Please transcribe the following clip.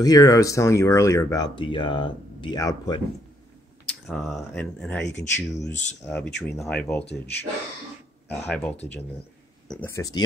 Here I was telling you earlier about the output and how you can choose between the high voltage and the 50.